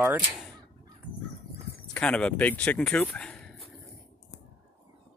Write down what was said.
It's kind of a big chicken coop.